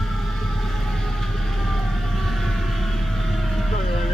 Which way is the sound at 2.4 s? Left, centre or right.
Centre.